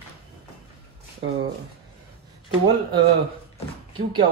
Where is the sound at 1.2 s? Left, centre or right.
Right.